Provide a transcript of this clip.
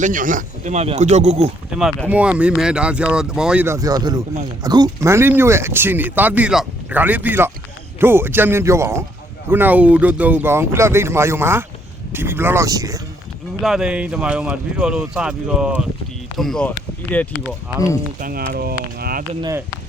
လက်ညွန်လား။ တင်ပါဗျာ။ ကိုကျော်ကိုကို တင်ပါဗျာ။ ဘုံကမေးမယ်ဒါဆရာတော်ဘာဝရည်သာဆရာတော်ဖြစ်လို့ တင်ပါဗျာ။ အခုမန္တလေးမြို့ရဲ့အခြေအနေသားတိလောက်ဒကာလေးတိလောက်တို့အကြမ်းမြင်ပြောပါအောင်ခုနဟိုတို့တော့ပါအောင်ကုလသိဓမ္မယုံမှာဒီဘီဘယ်လောက်လောက်ရှိတယ်။ လူလာသိန်းဓမ္မယုံမှာတပည့်တော်တို့စပြီးတော့ဒီထုတ်တော့ပြီးတဲ့အထိပေါ့အားလုံးတန်ဃာတော်50နဲ့